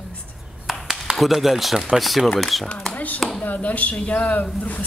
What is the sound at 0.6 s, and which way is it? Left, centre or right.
Speech, centre.